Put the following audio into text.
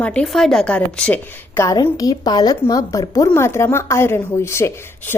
માટે ફાયદાકારક છે, કારણ કે પાલકમાં ભરપૂર માત્રામાં આયરન હોય છે.